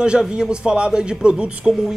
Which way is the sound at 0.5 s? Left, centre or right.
Right.